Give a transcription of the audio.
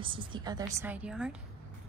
This is the other side yard.